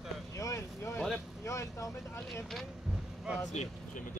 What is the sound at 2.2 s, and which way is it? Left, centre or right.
Speech, centre.